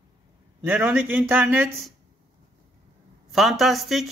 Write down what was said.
Neronik internet. Fantastik.